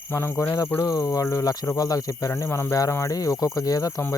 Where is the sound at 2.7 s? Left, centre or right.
Left.